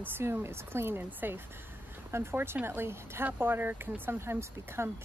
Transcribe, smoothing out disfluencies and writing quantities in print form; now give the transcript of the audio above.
Consume is clean and safe. Unfortunately, tap water can sometimes become